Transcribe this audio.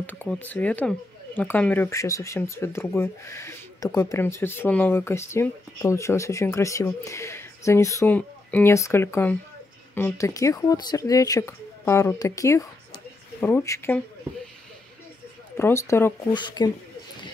Такого цвета. На камере вообще совсем цвет другой. Такой прям цвет слоновой кости. Получилось очень красиво. Занесу несколько вот таких вот сердечек, пару таких, ручки, просто ракушки.